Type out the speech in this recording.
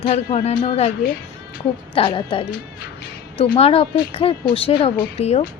আঁধার ঘনানোর আগে খুব তাড়াতাড়ি। তোমার অপেক্ষায় বসে রব প্রিয়।